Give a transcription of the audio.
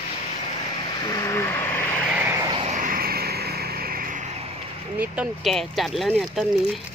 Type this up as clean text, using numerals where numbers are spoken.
อันนี้ต้นแก่จัดแล้วเนี่ยต้นนี้